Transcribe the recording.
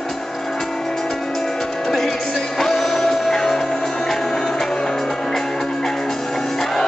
Let me hear you say, whoa.